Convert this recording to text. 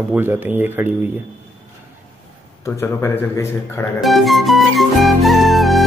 भूल जाते हैं, ये खड़ी हुई है। तो चलो पहले चल के इसे खड़ा करते हैं।